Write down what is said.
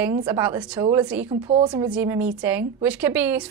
Things about this tool is that you can pause and resume a meeting, which could be useful.